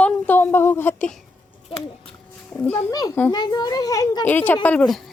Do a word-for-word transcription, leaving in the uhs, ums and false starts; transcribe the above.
Phone ತೊಗೊಂಬ ಹೋಗಿ ಹತ್ತಿ. Mummy, ನಾನು ನೋಡು ಹೆಂಗ. ಇಳಿ, ಚಪ್ಪಲ್ ಬಿಡು.